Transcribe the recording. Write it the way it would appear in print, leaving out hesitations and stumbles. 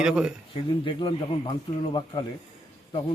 সেদিন দেখলাম যখন ভাঙচুর হলো বাগখালে, তখন।